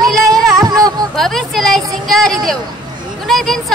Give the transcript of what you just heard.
मिलाएर आफ्नो भविष्यलाई सिँगारिदेऊ। कुनै दिन।